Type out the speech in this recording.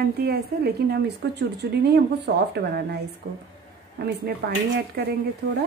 बनती है ऐसे, लेकिन हम इसको चुरचुरी नहीं, हमको सॉफ्ट बनाना है इसको। हम इसमें पानी ऐड करेंगे थोड़ा।